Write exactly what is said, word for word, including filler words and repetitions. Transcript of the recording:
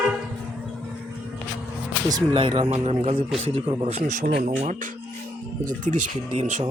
বিসমিল্লাহির রহমানির রহিম। Gazipur city corporation ষোলো নং ওয়ার্ড, এই যে তিরিশ ফিট দিন সহ।